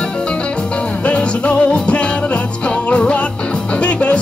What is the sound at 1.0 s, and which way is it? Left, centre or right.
Music, left.